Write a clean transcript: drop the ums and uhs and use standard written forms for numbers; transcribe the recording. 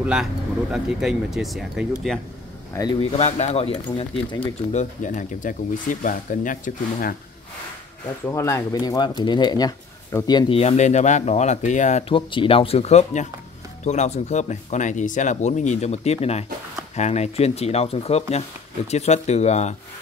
Like, một nút đăng ký kênh và chia sẻ kênh giúp cho em. Đấy, lưu ý các bác đã gọi điện không nhắn tin, tránh việc trùng đơn, nhận hàng kiểm tra cùng với ship và cân nhắc trước khi mua hàng. Các số hotline của bên em các bác có thể liên hệ nhá. Đầu tiên thì em lên cho bác đó là cái thuốc trị đau xương khớp nhá. Thuốc đau xương khớp này, con này thì sẽ là 40.000 cho một tiếp như này. Hàng này chuyên trị đau xương khớp nhá, được chiết xuất từ